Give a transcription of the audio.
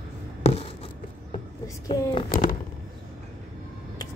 The skin.